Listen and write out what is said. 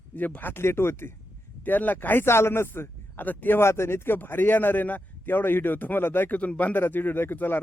जे भात लेट होते त्यांना काहीच आलं नसतं. आता ते भात आहे ना, इतकं भारी येणार आहे ना, तेवढा व्हिडिओ तुम्हाला दाखवतो, बंधाऱ्याचा व्हिडिओ दाखवतो. चला.